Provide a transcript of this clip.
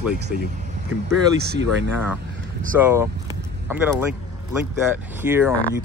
Flakes that you can barely see right now. So I'm gonna link that here on YouTube.